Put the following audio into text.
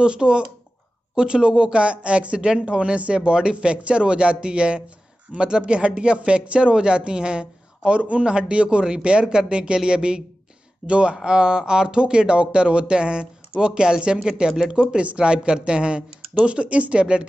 दोस्तों कुछ लोगों का एक्सीडेंट होने से बॉडी फ्रैक्चर हो जाती है, मतलब कि हड्डियां फ्रैक्चर हो जाती हैं, और उन हड्डियों को रिपेयर करने के लिए भी जो आर्थो के डॉक्टर होते हैं वो कैल्शियम के टैबलेट को प्रिस्क्राइब करते हैं। दोस्तों इस टैबलेट।